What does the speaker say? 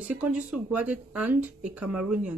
A secondary school graduate and a Cameroonian.